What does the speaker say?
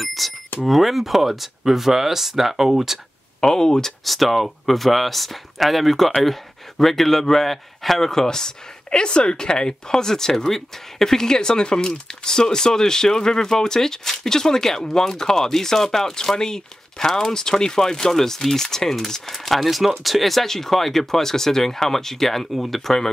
Wimpod reverse, that old style reverse. And then we've got a regular rare Heracross. It's okay, positive. If we can get something from Sword and Shield, Vivid Voltage, we just want to get one card. These are about £20, $25, these tins. And it's not too, it's actually quite a good price considering how much you get and all the promo